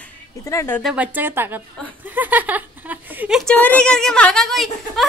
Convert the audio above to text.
इतना डरते बच्चा का ताकत। ये चोरी करके भागा कोई।